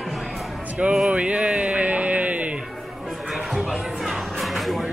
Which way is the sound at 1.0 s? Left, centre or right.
Right.